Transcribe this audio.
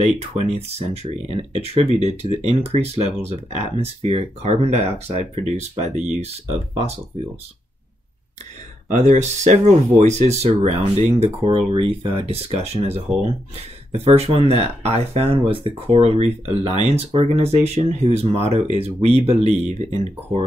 Late 20th century and attributed to the increased levels of atmospheric carbon dioxide produced by the use of fossil fuels. There are several voices surrounding the coral reef discussion as a whole. The first one that I found was the Coral Reef Alliance organization, whose motto is "We Believe in Coral."